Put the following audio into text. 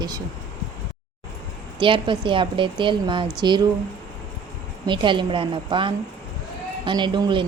દઈશું. ત્યાર પછી આપણે તેલમાં જીરું, મીઠા લીમડાના પાન અને ડુંગળી.